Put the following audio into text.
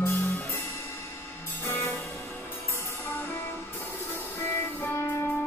(no speech)